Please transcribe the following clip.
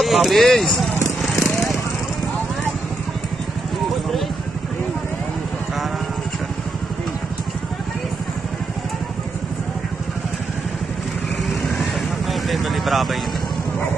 Três. Caraca. Bem ali braba ainda.